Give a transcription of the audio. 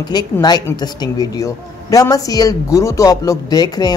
के लिए एक नई interesting video. Drama serial गुरु तो आप लोग देख रहे।